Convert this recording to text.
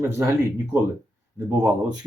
Взагалі ніколи не бувало. От.